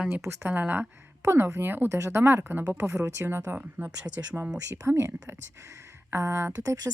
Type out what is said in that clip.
Pusta lala ponownie uderza do Marco, no bo powrócił, no to no przecież musi pamiętać. A tutaj przez